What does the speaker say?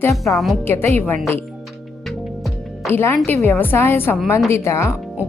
ప్రాముఖ్యత ఇవ్వండి. ఇలాంటి వ్యవసాయ సంబంధిత.